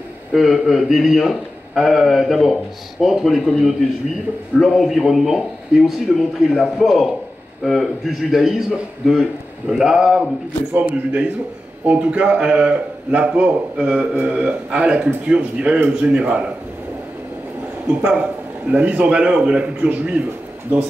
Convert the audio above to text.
des liens, d'abord entre les communautés juives, leur environnement, et aussi de montrer l'apport du judaïsme, de l'art, de toutes les formes du judaïsme, en tout cas l'apport à la culture, je dirais, générale. Donc par la mise en valeur de la culture juive dans